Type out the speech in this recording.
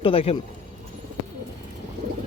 দেখেন।